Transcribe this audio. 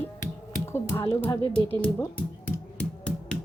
খুব ভালোভাবে বেটে নিব।